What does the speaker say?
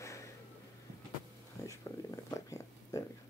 I should probably get my black pants. There we go.